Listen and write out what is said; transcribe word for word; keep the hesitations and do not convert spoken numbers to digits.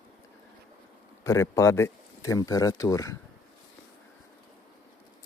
Перепади температур.